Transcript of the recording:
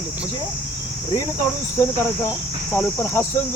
म्हणजे ऋण काढून सण करायचा चालू आहे. पण हा सण.